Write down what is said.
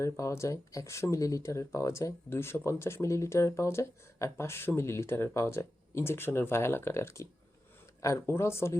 পাওয়া যায়, 100 মিলিলিটারের পাওয়া যায়, 250 মিলিলিটারের পাওয়া যায় আর 500 মিলিলিটারের পাওয়া যায়, ইনজেকশনের ভায়াল আকারে আর কি। আর ওরাল।